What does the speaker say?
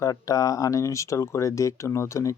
কার্ডটা আনইনস্টল করে দিয়ে একটু নতুন।